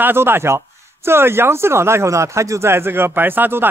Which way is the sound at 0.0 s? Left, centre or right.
Right.